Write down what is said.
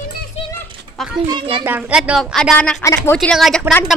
Lihat dong, ada anak-anak bocil yang ngajak berantem.